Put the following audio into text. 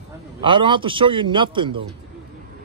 I don't have to show you nothing though.